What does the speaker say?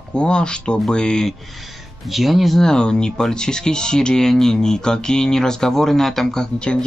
Чтобы, я не знаю, ни полицейские сирены, никакие ни разговоры на этом, как